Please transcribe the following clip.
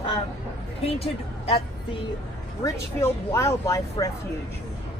Painted at the Richfield Wildlife Refuge.